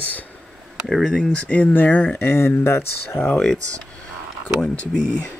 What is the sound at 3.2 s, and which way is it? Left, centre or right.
Speech, centre.